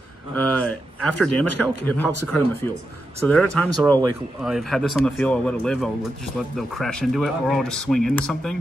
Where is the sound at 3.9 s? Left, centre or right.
Centre.